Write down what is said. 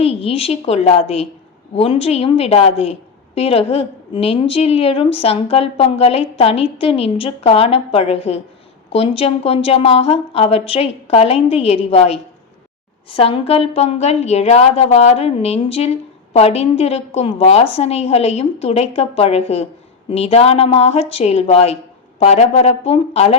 ஈஷிக் கொள்ளாதே. ஒன்றையும் விடாதே. பிறகு நெஞ்சில் எழும் சங்கல்பங்களைத் தனித்து நின்று காணப் பழகு. கொஞ்சம் கொஞ்சமாக அவற்றைக் களைந்து எறிவாய். சங்கல்பங்கள் எழாதவாறு நெஞ்சில் படிந்திருக்கும் வாசனைகளையும் துடைக்கப் பழகு. நிதானமாகச் செல்வாய். பரபரப்பும்.